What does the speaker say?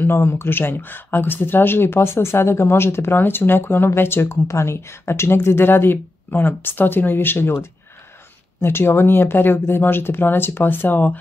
Novom okruženju. Ako ste tražili posao, sada ga možete pronaći u nekoj ono većoj kompaniji. Znači negdje gde radi ono stotinu i više ljudi. Znači ovo nije period gde možete pronaći posao.